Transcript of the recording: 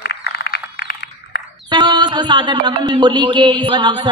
सादर नमन होली के इस अवसर।